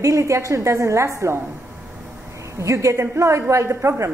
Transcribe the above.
Actually doesn't last long. You get employed while the program